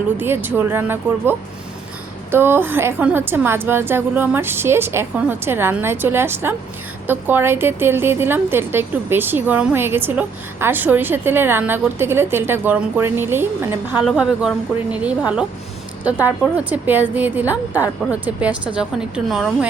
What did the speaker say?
আলু দিয়ে ঝোল রান্না করব। তো এখন হচ্ছে মাছ ভাজাগুলো আমার শেষ, এখন হচ্ছে রান্নায় চলে আসলাম। তো কড়াইতে তেল দিয়ে দিলাম, তেলটা একটু বেশি গরম হয়ে গেছিলো। আর সরিষা তেলে রান্না করতে গেলে তেলটা গরম করে নিলেই, মানে ভালোভাবে গরম করে নিলেই ভালো। তো তারপর হচ্ছে পেঁয়াজ দিয়ে দিলাম। তারপর হচ্ছে পেঁয়াজটা যখন একটু নরম হয়ে